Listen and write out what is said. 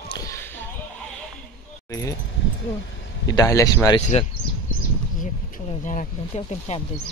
ये डाहलिया मारे छे। ये थोड़ा झाड़ा के।